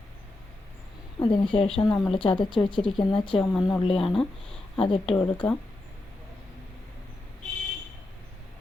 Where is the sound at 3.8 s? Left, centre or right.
Left.